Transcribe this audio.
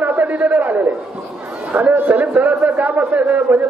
आता डिजिटल आलेले आहे. आणि सलीम सरांचं काम असं आहे, म्हणजे.